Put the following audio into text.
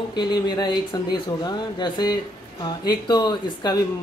के लिए मेरा एक संदेश होगा, जैसे एक तो इसका भी।